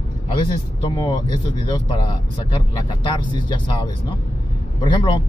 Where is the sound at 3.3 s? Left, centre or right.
Centre.